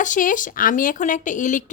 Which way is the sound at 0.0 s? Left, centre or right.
Left.